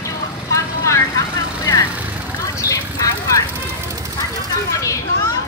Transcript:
黄竹儿3块5元，枸杞8块。